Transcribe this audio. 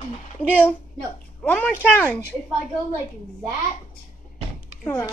Do No. one more challenge. If I go like that. Hold on.